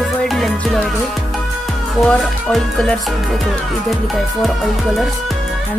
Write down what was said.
लेंसिलॉइड है for oil colours, देखो इधर लिखा है for oil colours.